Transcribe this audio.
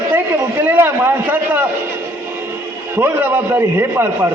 प्रत्येक भुकेलेल्या माणसाचा थोड जबाबदारी हे पार पाडतात.